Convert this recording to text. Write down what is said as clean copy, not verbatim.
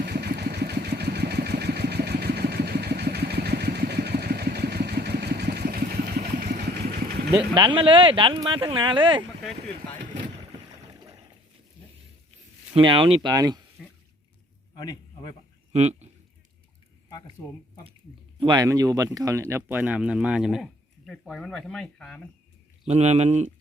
เดดันมาเลย ดันมาทางหน้าเลย มันเคยตื่นสาย ไม่เอานี่ปลานี่ เอานี่ เอาไปปะ อืม ปลากระสวมปั๊บ ไหวมันอยู่บนเก่าเนี่ยเดี๋ยวปล่อยน้ำนั่นมาใช่ไหม โอ้ไปปล่อยมันไว้ทำไมขามัน มัน